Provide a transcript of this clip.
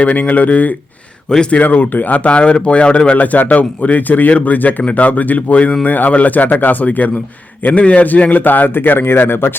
ഈവനിങ്ങിലൊരു സ്ഥിരം റൂട്ട്. ആ താഴെ വരെ പോയാൽ അവിടെ ഒരു വെള്ളച്ചാട്ടവും ഒരു ചെറിയൊരു ബ്രിഡ്ജൊക്കെ ഉണ്ട് കേട്ടോ. ആ ബ്രിഡ്ജിൽ പോയി നിന്ന് ആ വെള്ളച്ചാട്ടമൊക്കെ ആസ്വദിക്കായിരുന്നു എന്ന് വിചാരിച്ച് ഞങ്ങൾ താഴത്തേക്ക് ഇറങ്ങിയതാണ്. പക്ഷേ